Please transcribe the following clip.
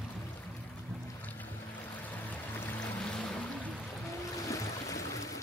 (no speech)